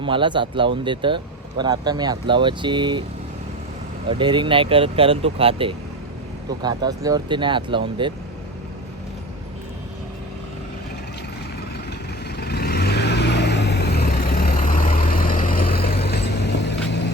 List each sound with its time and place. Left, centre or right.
0.0 s speech: centre
4.1 s speech: centre
12.4 s vehicle: left